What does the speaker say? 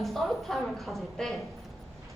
이 서밋 타임을 가질 때.